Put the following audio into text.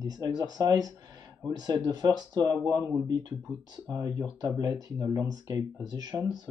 This exercise, I will say the first one will be to put your tablet in a landscape position. So